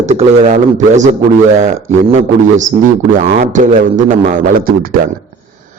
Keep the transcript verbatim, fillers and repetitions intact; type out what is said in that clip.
கற்றுக்கலையாலும் பேசக்கூடிய, எண்ணக்கூடிய, சிந்திக்கக்கூடிய ஆற்றலை வந்து நம்ம வளர்த்து விட்டுட்டாங்க.